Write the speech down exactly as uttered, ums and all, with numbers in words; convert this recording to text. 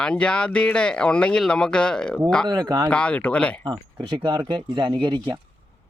ആൺജാതിയുടെ ഉണ്ടെങ്കിൽ നമുക്ക് കൂടുതൽ കാ കാ കിട്ടും അല്ലേ? ആ, കൃഷിക്കാർക്ക് ഇത് അനുകരിക്കാം.